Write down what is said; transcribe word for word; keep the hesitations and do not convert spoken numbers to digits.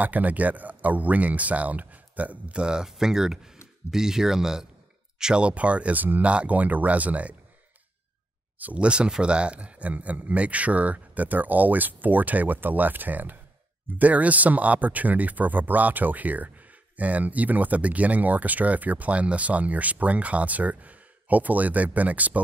Gonna get a ringing sound. That the fingered B here in the cello part is not going to resonate. So listen for that and, and make sure that they're always forte with the left hand. There is some opportunity for vibrato here. And even with a beginning orchestra, if you're playing this on your spring concert, hopefully they've been exposed.